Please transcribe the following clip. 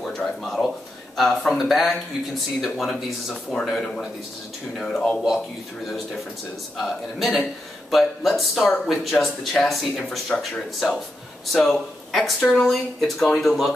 4-drive model. From the back, you can see that one of these is a 4-node and one of these is a 2-node. I'll walk you through those differences in a minute. But let's start with just the chassis infrastructure itself. So externally, it's going to look